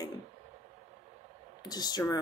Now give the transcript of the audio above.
Just remember.